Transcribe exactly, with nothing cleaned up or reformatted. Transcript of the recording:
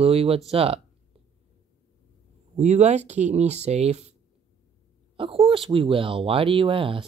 Louie, what's up? Will you guys keep me safe? Of course we will. Why do you ask?